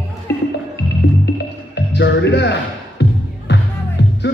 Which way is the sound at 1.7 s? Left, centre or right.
Left.